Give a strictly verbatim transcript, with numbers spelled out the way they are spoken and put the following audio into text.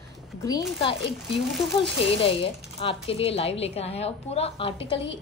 Green का एक beautiful shade है ये, आपके लिए लाइव लेकर आए हैं और पूरा आर्टिकल ही।